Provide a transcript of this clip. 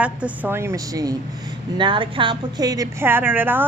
At the sewing machine. Not a complicated pattern at all.